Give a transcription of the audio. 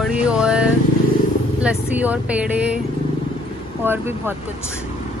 और लस्सी और पेड़े और भी बहुत कुछ।